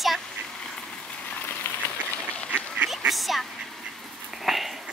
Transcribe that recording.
Psia. I psia.